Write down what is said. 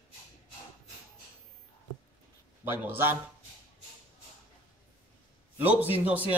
Vành vỏ gian. Lốp zin theo xe.